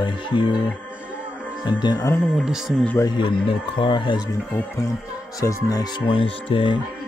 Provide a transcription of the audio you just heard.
Right here. And then I don't know what this thing is right here. The car has been opened. It says next Wednesday.